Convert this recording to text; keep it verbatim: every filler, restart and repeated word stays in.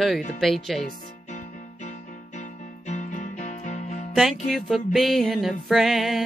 The Bee Gees. Thank you for being a friend.